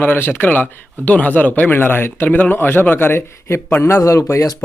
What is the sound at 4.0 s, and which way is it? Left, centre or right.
Speech, left.